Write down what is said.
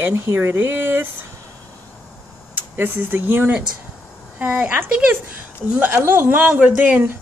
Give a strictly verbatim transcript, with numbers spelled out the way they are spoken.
And here it is. This is the unit. Hey, I think it's a little longer than